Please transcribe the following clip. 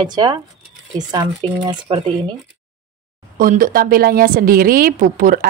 Aja di sampingnya seperti ini. Untuk tampilannya sendiri, bubur